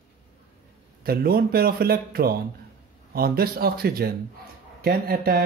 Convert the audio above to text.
The lone pair of electron on this oxygen can